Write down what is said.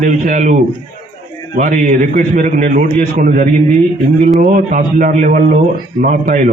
విషయాలు వారి రిక్వెస్ట్ మేరకు నేను నోట్ చేసుకోవడం జరిగింది. ఇందులో తహసీల్దార్ లెవెల్లో నా స్థాయిలో.